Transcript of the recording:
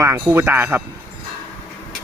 ล่างคู่ตาครับ